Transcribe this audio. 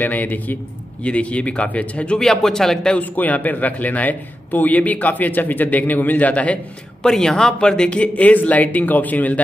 लेना है। ये देखिए, ये भी काफ़ी अच्छा है। जो भी आपको अच्छा लगता है उसको यहाँ पे रख लेना है। तो ये भी काफ़ी अच्छा फीचर देखने को मिल जाता है। पर यहाँ पर देखिए एज लाइटिंग का ऑप्शन मिलता है।